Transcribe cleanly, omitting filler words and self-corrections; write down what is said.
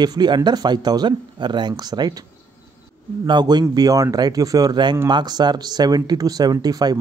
Safely under 5000 ranks, right? Now going beyond, right, if your rank marks are 70 to 75.